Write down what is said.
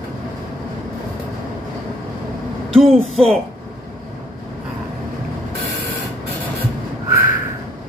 24.